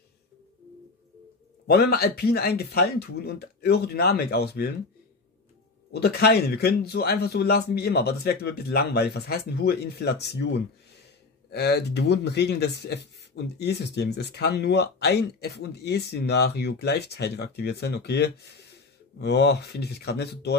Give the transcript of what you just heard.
Wollen wir mal Alpine einen Gefallen tun und Aerodynamik auswählen? Oder keine? Wir können so einfach so lassen wie immer, aber das wäre ein bisschen langweilig. Was heißt denn hohe Inflation? Die gewohnten Regeln des F- und E-Systems. Es kann nur ein F- und E-Szenario gleichzeitig aktiviert sein. Okay. Ja, finde ich jetzt gerade nicht so doll.